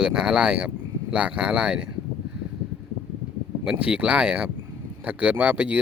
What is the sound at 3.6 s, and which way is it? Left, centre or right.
Speech, centre.